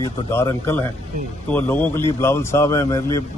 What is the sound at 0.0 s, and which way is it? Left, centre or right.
A man's voice, centre.